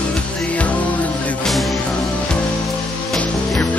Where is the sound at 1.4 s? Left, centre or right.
Centre.